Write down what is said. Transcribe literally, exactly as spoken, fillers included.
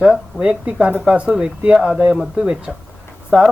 ವೈಯಕ್ತಿಕ ಹಣಕಾಸು ವ್ಯಕ್ತಿಯ ಆದಾಯ ಮತ್ತು ವೆಚ್ಚ. ಸಾರ್ವ.